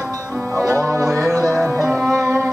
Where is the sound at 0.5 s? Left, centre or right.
Right.